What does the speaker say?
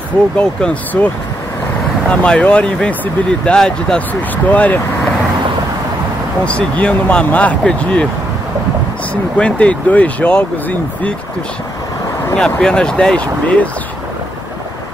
Botafogo alcançou a maior invencibilidade da sua história, conseguindo uma marca de 52 jogos invictos em apenas 10 meses.